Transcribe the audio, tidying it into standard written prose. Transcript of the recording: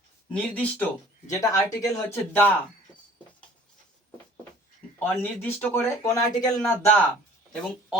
নির্দিষ্ট, যেটা আর্টিকেল হচ্ছে দা। অনির্দিষ্ট করে কোন আর্টিকেল না দা, এবং।